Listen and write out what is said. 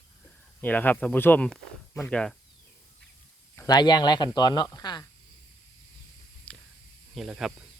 นี่แหละครับท่านผู้ชมมันก็ หลายอย่างหลายขั้นตอนเนาะ ค่ะ นี่แหละครับ